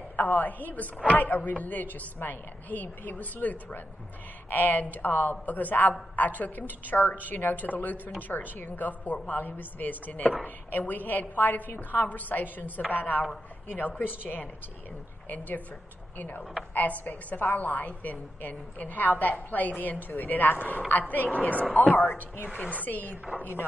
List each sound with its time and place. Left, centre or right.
0.1 s a woman's voice: left
21.9 s a woman's voice: left
22.5 s a woman's voice: left